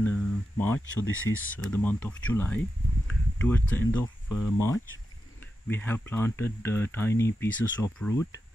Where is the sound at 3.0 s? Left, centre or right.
Centre.